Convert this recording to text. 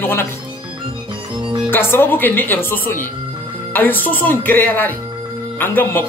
Ɲɔgɔn na bi ka sababu kɛ ni réseaux sociaux ye. A réseaux sociaux in créé la de an ka mako.